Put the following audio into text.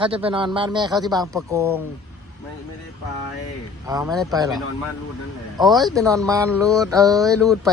เขาจะไปนอนบ้านแม่เขาที่บางปะกง ไม่ได้ไป อ๋อไม่ได้ไปหรอ ไปนอนม่านรูดนั่นแหละ โอ้ยไปนอนม่านรูดเอ้ยรูดไป